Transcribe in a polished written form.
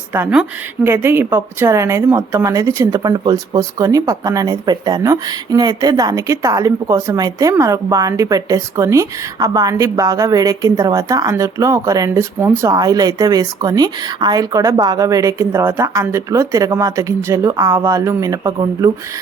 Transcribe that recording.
ఇంకైతే ఈ పప్పుచారు అనేది మొత్తం అనేది చింతపండు పులుసు పోసుకొని పక్కన అనేది పెట్టాను. ఇంకైతే దానికి తాలింపు కోసం అయితే మరొక బాండి పెట్టేసుకొని ఆ బాండి బాగా వేడెక్కిన తర్వాత అందులో ఒక 2 స్పూన్స్ ఆయిల్ అయితే వేసుకొని ఆయిల్ కూడా బాగా వేడెక్కిన తర్వాత అందులో తిరగమాత గింజలు, ఆవాలు, మినపగుండ్లు,